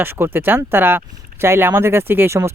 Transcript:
চাষ করতে চান, তারা চাইলে আমাদের কাছ থেকে এই সমস্ত।